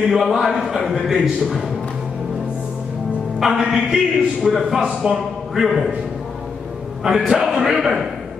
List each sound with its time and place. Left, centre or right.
0.1 s a man's voice: centre
3.3 s a man's voice: centre
5.0 s a man's voice: right
5.5 s a man's voice: centre
7.0 s a man's voice: centre